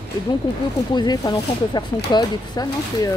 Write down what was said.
Et donc on peut composer, enfin l'enfant peut faire son code et tout ça, non? C'est.